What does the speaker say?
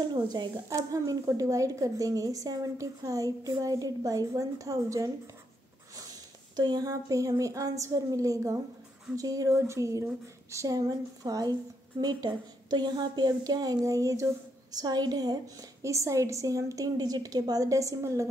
हो जाएगा। अब हम इनको डिवाइड कर देंगे, 75 डिवाइडेड बाई 1000, तो यहाँ पे हमें आंसर मिलेगा 0075 मीटर। तो यहाँ पे अब क्या आएगा, ये जो साइड है इस साइड से हम 3 डिजिट के बाद डेसिमल लगा।